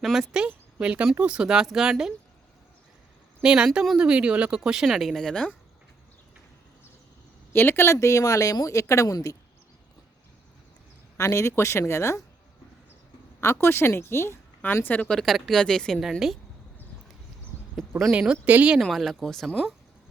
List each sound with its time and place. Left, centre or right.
0.0 s speech: centre
3.4 s speech: centre
7.5 s speech: left
11.2 s speech: left
13.4 s speech: left
14.8 s speech: centre
15.1 s speech: centre
18.1 s speech: centre
18.8 s speech: centre